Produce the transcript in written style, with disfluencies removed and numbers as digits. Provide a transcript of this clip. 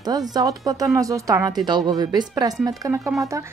За отплата на заостанати долгови без пресметка на камата.